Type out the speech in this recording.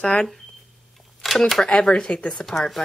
Side. It took me forever to take this apart, but.